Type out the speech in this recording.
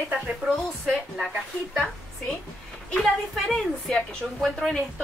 Esta reproduce la cajita, ¿sí? Y la diferencia que yo encuentro en esto